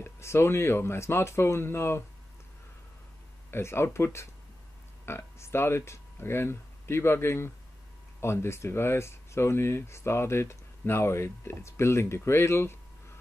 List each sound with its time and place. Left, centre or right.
0.0 s speech: left
3.5 s speech: left